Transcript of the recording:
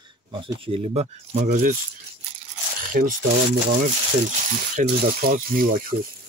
მასეც შეიძლება მაგაზეც ხელს დავამუღამებთ, ხელს და თვალს მივაჩვევთ.